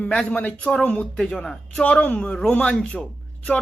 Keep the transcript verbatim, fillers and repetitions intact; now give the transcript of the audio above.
Match মানে চরম উত্তেজনা, চরম রোমাঞ্চ। চরম।